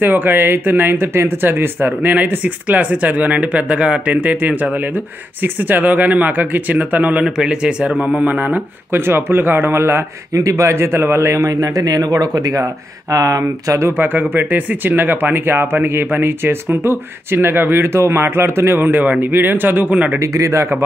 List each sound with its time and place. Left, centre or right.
0.0 s speech: right
2.1 s speech: right
7.2 s speech: centre; by 10.0 s right
10.3 s a man's voice: right
11.6 s speech: right
20.2 s a man's voice: right